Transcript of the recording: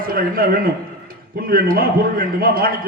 என்ன வேணும்? பொன் வேணுமா, பொருள் வேண்டுமா, மாணிக்கம்?